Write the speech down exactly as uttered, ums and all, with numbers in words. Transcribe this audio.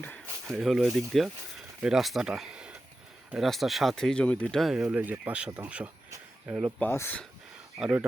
এই হলো এদিক দিয়ে এই রাস্তাটা, এই রাস্তার সাথেই জমি দুইটা। এই হলো এই যে পাঁচ শতাংশ, এই হলো পাঁচ, আর ওইটা।